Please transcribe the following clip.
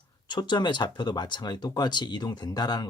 초점의 좌표도 마찬가지 똑같이 이동된다라는.